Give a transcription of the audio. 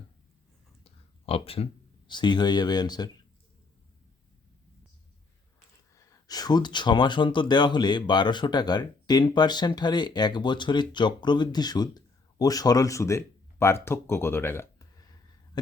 Option C হয়ে যাবে answer. সুদ 6 মাস অন্তর দেওয়া হলে 1200 টাকার 10% হারে এক বছরের চক্রবৃদ্ধি সুদ ও সরল সুদে পার্থক্য কত টাকা?